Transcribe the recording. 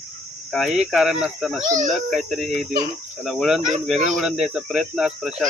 काही कारण नसताना क्षुल्लक काहीतरी हे देऊन त्याला वळण देऊन वेगळं वळण द्यायचा प्रयत्न आज प्रशासन.